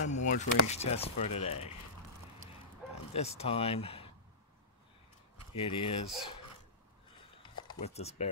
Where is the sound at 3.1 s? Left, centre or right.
Centre.